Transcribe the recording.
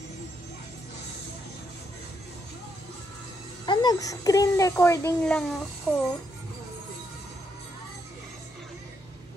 Ah, nag-screen recording lang ako.